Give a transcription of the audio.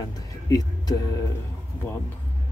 Itt van.